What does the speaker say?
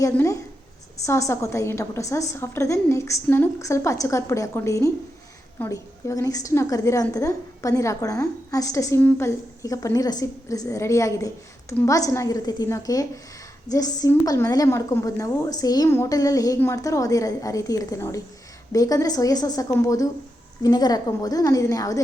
ಆದಮೇಲೆ ಸಾಸ್ ಹಾಕೋತಾ ಇದ್ದೀನಿ, tomato sauce. After then next ನಾನು ಸ್ವಲ್ಪ ಅಚ್ಚ ಖಾರದ ಪುಡಿ ಹಾಕ್ಕೊಂಡಿದ್ದೀನಿ ನೋಡಿ. ಇವಾಗ ನೆಕ್ಸ್ಟ್ ನಾವು ಕರ್ದಿರೋ ಅಂಥದ್ದು ಪನ್ನೀರ್ ಹಾಕೊಳ್ಳೋಣ. ಅಷ್ಟೇ ಸಿಂಪಲ್. ಈಗ ಪನ್ನೀರ್ ರೆಸಿಪಿ ರೆಡಿಯಾಗಿದೆ. ತುಂಬ ಚೆನ್ನಾಗಿರುತ್ತೆ ತಿನ್ನೋಕ್ಕೆ. ಜಸ್ಟ್ ಸಿಂಪಲ್, ಮನೇಲೇ ಮಾಡ್ಕೊಬೋದು ನಾವು. ಸೇಮ್ ಹೋಟೆಲಲ್ಲಿ ಹೇಗೆ ಮಾಡ್ತಾರೋ ಅದೇ ಆ ರೀತಿ ಇರುತ್ತೆ ನೋಡಿ. ಬೇಕಂದರೆ ಸೋಯಾ ಸಾಸ್ ಹಾಕೊಬೋದು, ವಿನೆಗರ್ ಹಾಕೊಬೋದು. ನಾನು ಇದನ್ನು ಯಾವುದೇ.